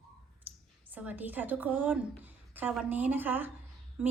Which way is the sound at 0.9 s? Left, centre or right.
Centre.